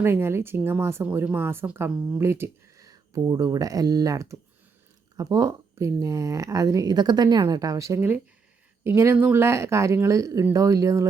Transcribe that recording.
കഴിഞ്ഞാൽ ചിങ്ങമാസം ഒരു മാസം കംപ്ലീറ്റ് പൂടും ഇവിടെ എല്ലായിടത്തും. അപ്പോൾ പിന്നെ അതിന് ഇതൊക്കെ തന്നെയാണ് കേട്ടോ. പക്ഷേങ്കിൽ ഇങ്ങനെയൊന്നുമുള്ള കാര്യങ്ങൾ ഉണ്ടോ ഇല്ലയോ എന്നുള്ളത്.